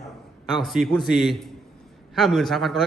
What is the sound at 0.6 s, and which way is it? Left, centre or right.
A man's voice, centre.